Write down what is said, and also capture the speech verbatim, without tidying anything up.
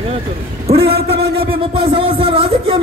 గుడి కడతామని చెప్పి ముప్పై సంవత్సరాలు రాజకీయం.